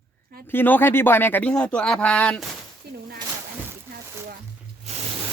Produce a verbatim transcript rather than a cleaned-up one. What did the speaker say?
พี่นกให้พี่บอยแมงกับพี่ห้าตัวอาพาน พี่หนูนากับไอ้นั่นอีกห้าตัว